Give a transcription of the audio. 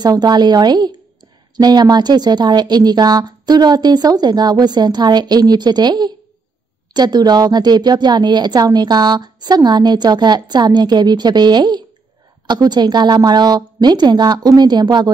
ဆုံးသွားလေတော့တယ်။နေရာမှာချိတ်ဆွဲထားတဲ့အင်ကြီးကသူတော်တင်ဆုံးစဉ်ကဝတ်ဆင်ထားတဲ့အင်ကြီးဖြစ်တယ်။ကြက်သူတော်ငတေပြောပြနေတဲ့အကြောင်းတွေက15နှစ်ကျော်ခန့်ကြာမြင့်ခဲ့ပြီဖြစ်ပေရဲ့။အခုချိန်ကာလမှာတော့မင်းတင်ကဦးမင်းတင်ဘွားကို